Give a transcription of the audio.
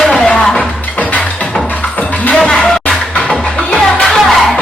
เลยค่ะ เยี่ยมอ่ะ เยี่ยมมากเลย